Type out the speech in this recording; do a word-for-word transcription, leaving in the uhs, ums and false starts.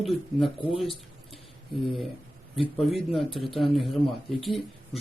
Будуть на користь відповідно територіальних громад, які